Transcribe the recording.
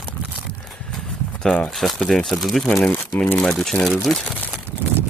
Так, зараз подивимося, дадуть вони мені меду чи не дадуть.